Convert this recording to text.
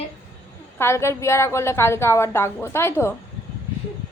কালকের পেয়ারা করলে কালকে আবার ডাকবো, তাই তো?